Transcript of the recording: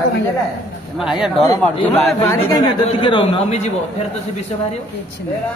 ଆଜ୍ଞା, ଡର ମାଡୁଛି। ବାରି କାହିଁକି ଟିକେ ରହୁନ। କମିଯିବ, ଫେର ତ ସେ ବିଷ ବାହାରିବ।